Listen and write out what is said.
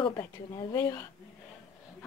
Welcome back to another video.